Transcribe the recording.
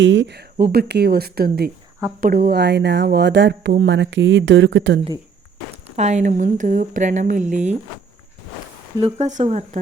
ఉబికి వస్తుంది. అప్పుడు ఆయన ఓదార్పు మనకి దొరుకుతుంది. ఆయన ముందు ప్రణమిల్లి. లూకా సువార్త.